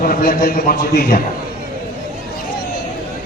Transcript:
Player তালিকা মঞ্চে দিয়ে যান।